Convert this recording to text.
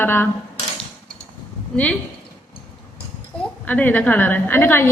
കളറാ? അതേതാ കളറ്? അന്റെ കൈ.